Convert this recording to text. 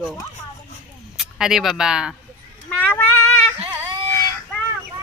अरे बाबा.